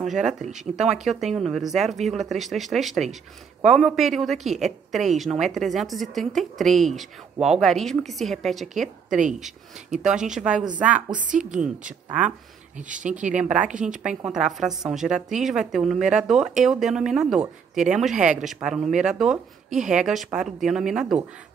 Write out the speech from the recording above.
Geratriz. Então, aqui eu tenho o número 0,3333. Qual é o meu período aqui? É 3, não é 333. O algarismo que se repete aqui é 3. Então, a gente vai usar o seguinte, tá? A gente tem que lembrar que a gente, para encontrar a fração geratriz, vai ter o numerador e o denominador. Teremos regras para o numerador e regras para o denominador.